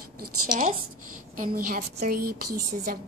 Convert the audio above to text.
The chest, and we have three pieces of